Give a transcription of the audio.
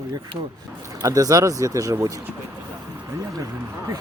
Якщо А де зараз діти живуть? А я даже не.